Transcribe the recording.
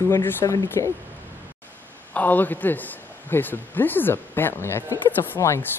270K? Oh, look at this. Okay, so this is a Bentley. I think it's a Flying